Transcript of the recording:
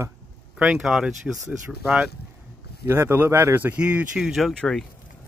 Crane Cottage. It's right. You'll have to look back. There's a huge, huge oak tree.